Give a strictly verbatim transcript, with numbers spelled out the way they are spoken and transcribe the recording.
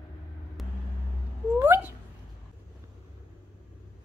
Бунь.